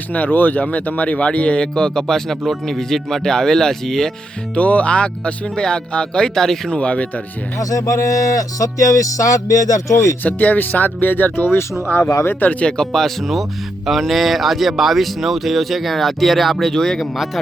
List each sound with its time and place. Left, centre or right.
0.1 s speech: left; by 4.1 s centre
4.5 s speech: left; by 6.7 s centre
6.7 s speech: left
7.8 s speech: left
10.2 s speech: left
12.4 s speech: left
12.6 s speech: centre